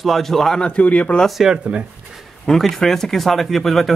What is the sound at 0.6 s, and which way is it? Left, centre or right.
Speech, left.